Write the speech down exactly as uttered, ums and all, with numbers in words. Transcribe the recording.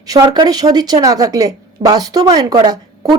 সরকারের সদিচ্ছা না থাকলে বাস্তবায়ন করা।